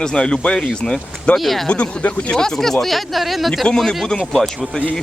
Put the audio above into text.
Не знаю, любе різне. Давайте Ні, будемо де хотіти торгувати. кіоски стоять на території. Нікому не будемо оплачувати. І